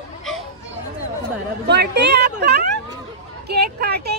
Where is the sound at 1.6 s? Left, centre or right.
Right.